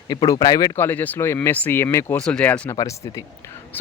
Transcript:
ఇప్పుడు ప్రైవేట్ కాలేజెస్లో MSc, MA కోర్సులు చేయాల్సిన పరిస్థితి.